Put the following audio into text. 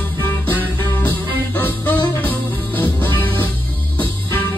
(no speech)